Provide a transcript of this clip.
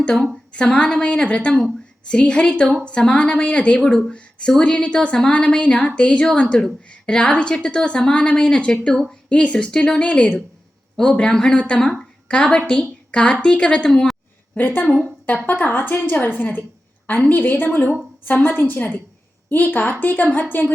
సమానమైన వ్రతము, శ్రీహరితో సమానమైన దేవుడు, సూర్యునితో సమానమైన తేజోవంతుడు, రావి చెట్టుతో సమానమైన చెట్టు ఈ సృష్టిలోనే లేదు. ఓ బ్రాహ్మణోత్తమ, కాబట్టి కార్తీక వ్రతము తప్పక ఆచరించవలసినది. అన్ని వేదములు సమ్మతించినది. ఈ కార్తీక మహత్యం.